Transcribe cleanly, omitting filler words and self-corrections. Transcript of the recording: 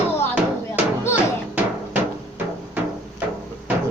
Ado ya.